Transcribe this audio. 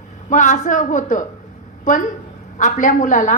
मग असं होतं. पण आपल्या मुलाला.